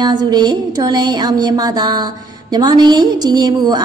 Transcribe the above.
အားစုတွေ တော်လှန်ရေးအောင်မြင်မှသာ မြန်မာနိုင်ငံရဲ့တည်ငြိမ်မှုကို